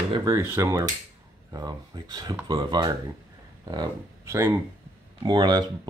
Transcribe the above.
They're very similar, except for the firing. Same more or less.